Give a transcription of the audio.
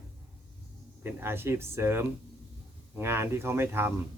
เป็นอาชีพเสริม งานที่เขาไม่ทำ